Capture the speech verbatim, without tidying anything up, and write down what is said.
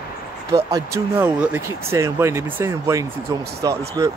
But I do know that they keep saying Wayne. They've been saying Wayne since almost the start of this work.